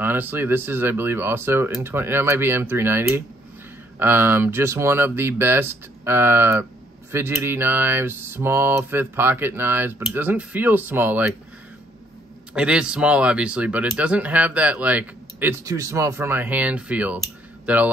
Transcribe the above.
Honestly, this is, I believe, also in 20, that might be M390. Just one of the best fidgety knives, small fifth pocket knives, but it doesn't feel small. Like, it is small, obviously, but it doesn't have that, like, it's too small for my hand feel that a